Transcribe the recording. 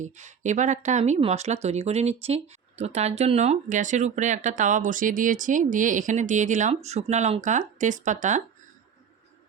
এবার একটা আমি মশলা তৈরি করে নিচ্ছি। তো তার জন্য গ্যাসের উপরে একটা তাওয়া বসিয়ে দিয়েছি, দিয়ে এখানে দিয়ে দিলাম শুকনা লঙ্কা, তেজপাতা।